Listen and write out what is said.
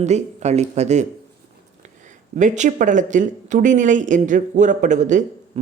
கழிப்பது. வெற்றி படலத்தில் துடிநிலை என்று கூறப்படுவது.